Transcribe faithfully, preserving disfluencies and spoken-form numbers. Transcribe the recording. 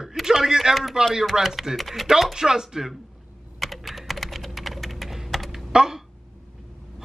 You're trying to get everybody arrested. Don't trust him. Oh.